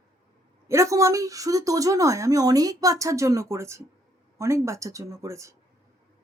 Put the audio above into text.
এরকম আমি শুধু তোজো নয়, আমি অনেক বাচ্চার জন্য করেছি, অনেক বাচ্চার জন্য করেছি।